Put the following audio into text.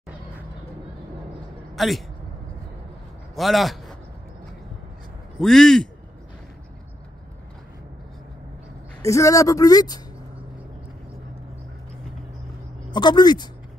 Allez. Voilà. Oui. Essayez d'aller un peu plus vite. Encore plus vite.